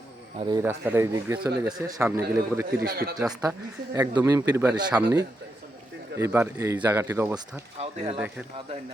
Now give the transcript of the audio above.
আর এই রাস্তাটা এই দিক দিয়ে চলে গেছে, সামনে গেলে পরে 30 ফিট রাস্তা, একদম এমপির বাড়ির সামনেই। এইবার এই জায়গাটির অবস্থান এই দেখেন।